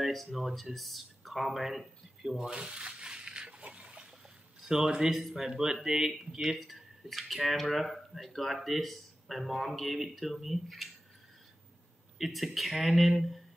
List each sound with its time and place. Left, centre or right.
0.0 s speech: centre
12.2 s speech: centre